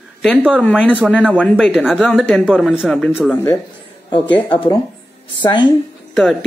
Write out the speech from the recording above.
10 power minus 1 என்ன? 1 by 10. அதுதான் வந்து 10 பவர் மைனஸ் 1 அப்படின்னு சொல்லுவாங்க. ஓகே, அப்புறம் sin 30.